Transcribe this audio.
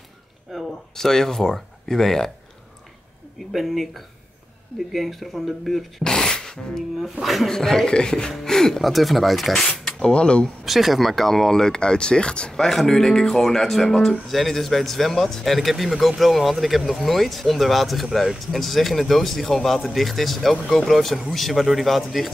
Oh. Stel je even voor, wie ben jij? Ik ben Nick, de gangster van de buurt. Oké. Laten we even naar buiten kijken. Oh, hallo. Op zich heeft mijn kamer wel een leuk uitzicht. Wij gaan nu denk ik gewoon naar het zwembad toe. We zijn nu dus bij het zwembad. En ik heb hier mijn GoPro in mijn hand en ik heb het nog nooit onder water gebruikt. En ze zeggen in de doos dat die gewoon waterdicht is. Elke GoPro heeft zo'n hoesje waardoor die waterdicht